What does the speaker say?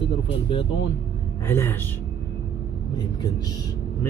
داروا فيها البيطون. علاش؟ ما يمكنش.